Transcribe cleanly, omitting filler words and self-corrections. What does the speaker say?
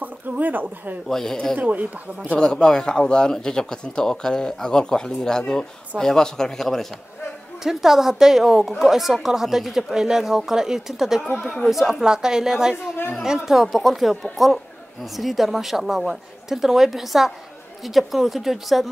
Farqi weyn u dhexeeyo. Waayahay. Tintana way ii baxda, maasha. Inta badan gabdhaha waxay ka cawdaan jajabka tinta oo kale, agoolka wax la yiraahdo, waxyaabahaas oo kale maxay ka qabanaysaa? Tintaada hadday oo gogo-ayso oo kale, hadday jajab ay leedahay oo kale, iyo tinta hadday kuu bixi weyso, aflaaqa ay leedahay, intaba 100% saliidan maasha Allah waaye. Tintana way bixisaa, jajabkana way ka joojisaa.